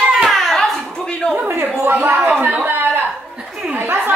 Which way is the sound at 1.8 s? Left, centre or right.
Right.